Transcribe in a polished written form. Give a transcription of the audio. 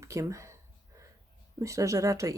Myślę, że raczej.